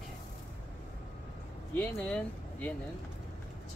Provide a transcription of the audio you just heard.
얘는.